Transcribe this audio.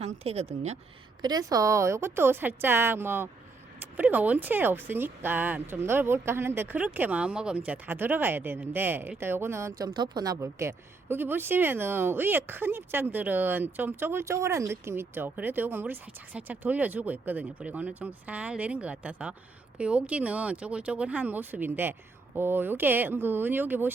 상태거든요. 그래서 요것도 살짝 뭐 뿌리가 원체 없으니까 좀 넓을까 하는데 그렇게 마음먹으면 진짜 다 들어가야 되는데 일단 요거는 좀 덮어놔 볼게요. 여기 보시면은 위에 큰 잎장들은 좀 쪼글쪼글한 느낌 있죠. 그래도 요거 물을 살짝 살짝 돌려주고 있거든요. 뿌리가 어느 정도 살 내린 것 같아서. 여기는 쪼글쪼글한 모습인데 요게 은근히 여기.